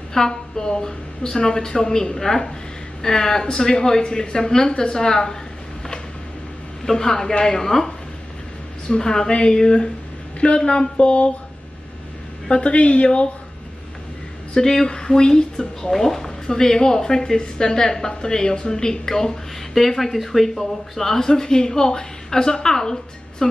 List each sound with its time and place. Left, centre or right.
0.1 s speech: centre
6.9 s speech: centre; by 11.3 s left
12.4 s a woman's voice: left
14.5 s speech: centre